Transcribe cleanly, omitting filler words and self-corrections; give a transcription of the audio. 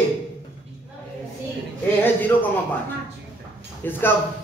ए है 0,5, इसका।